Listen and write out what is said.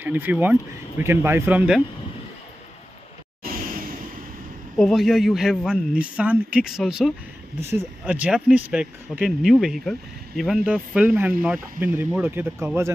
And if you want, you can buy from them. Over here you have one Nissan Kicks also. This is a Japanese spec, okay, new vehicle. Even the film has not been removed, okay, the covers.